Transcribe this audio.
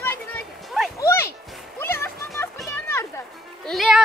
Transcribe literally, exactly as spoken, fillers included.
Давайте, давайте. Ой, ой! Уля нашла маску Леонардо. Лео.